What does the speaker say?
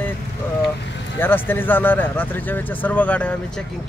या रस्त्याने जाणाऱ्या रात्रीच्या वेळच्या सर्व गाड्या आम्ही चेकिंग.